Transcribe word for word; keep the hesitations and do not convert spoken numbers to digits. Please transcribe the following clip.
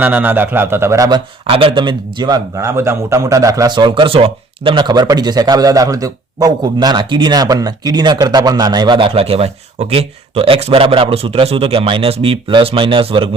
નાના દાખલા આવતા હતા, બરાબર? આગળ તમે જેવા ઘણા બધા મોટા મોટા દાખલા સોલ્વ કરશો, તમને ખબર પડી જશે કે આ બધા દાખલા તો બહુ ખૂબ નાના, કીડીના પણ કીડીના કરતા પણ નાના એવા દાખલા કહેવાય. ઓકે, તો એક્સ બરાબર આપણું સૂત્ર શું? તો કે માઇનસ બી પ્લસ માઇનસ વર્ગ.